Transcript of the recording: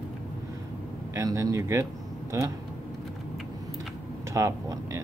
And then you get the top one in.